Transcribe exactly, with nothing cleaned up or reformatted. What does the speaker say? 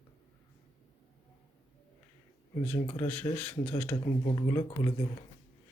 Finishing করা শেষ, just এখন বোর্ডগুলো খুলে দেব।